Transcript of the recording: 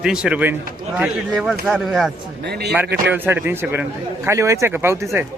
300 रुपये. Market level चालू आहे आज. मार्केट लेवल 350 पर्यंत. खाली व्हायचं आहे का पावतीच आहे?